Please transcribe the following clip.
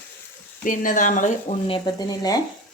പിന്നെ നമ്മൾ ഉണ്ണിയപ്പത്തിനില്ലേ.